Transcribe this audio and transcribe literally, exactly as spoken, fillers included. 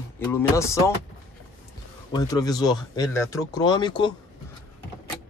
Iluminação, o retrovisor eletrocrômico.